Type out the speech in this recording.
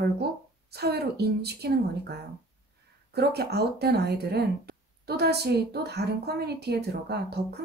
결국 사회로 in 시키는 거니까요. 그렇게 아웃된 아이들은 또다시 또 다른 커뮤니티에 들어가 더 큰